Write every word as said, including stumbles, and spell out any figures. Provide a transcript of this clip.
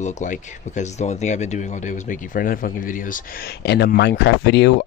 Look like, because the only thing I've been doing all day was making Friday Night Funkin' videos and a Minecraft video.